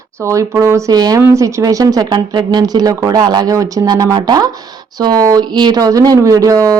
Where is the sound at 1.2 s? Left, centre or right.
Right.